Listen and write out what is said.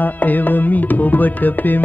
එවමි ඔබට පෙම්.